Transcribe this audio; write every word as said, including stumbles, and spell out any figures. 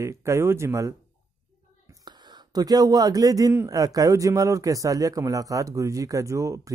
कयो जिमल। तो क्या हुआ, अगले दिन कयो जिमल और कैसालिया का मुलाकात गुरुजी का जो।